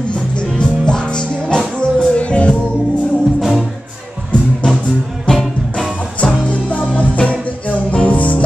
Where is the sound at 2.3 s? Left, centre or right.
Left.